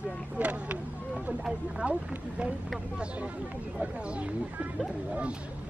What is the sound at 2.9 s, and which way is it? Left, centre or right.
Speech, centre.